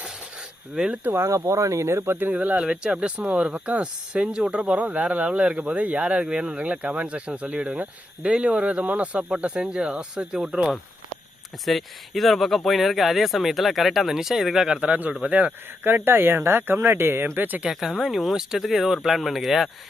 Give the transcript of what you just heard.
வெளுத்து வாங்க போகிறோம். நீங்கள் நெருப்பு பத்தினுக்குதில் அதில் வச்சு அப்படியே சும்மா ஒரு பக்கம் செஞ்சு விட்டுற போகிறோம். வேறு லெவலில் இருக்க போது யார் யாருக்கு வேணுன்றீங்களா கமெண்ட் செக்ஷன் சொல்லி விடுங்க. டெய்லி ஒரு விதமான சப்போர்ட்டை செஞ்சு அசத்தி விட்டுருவோம். சரி, இது ஒரு பக்கம் போயின்னு இருக்குது. அதே சமயத்தில் கரெக்டாக அந்த நிஷா எதுக்காக கடத்துறான்னு சொல்லிட்டு பார்த்தீங்கன்னா, கரெக்டாக ஏன்டா கம்நாட்டி என் பேச்சை கேட்காம நீ உன் இஷ்டத்துக்கு ஏதோ ஒரு பிளான் பண்ணுக்கிறியா?